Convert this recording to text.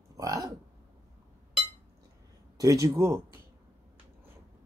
와우. 돼지고기.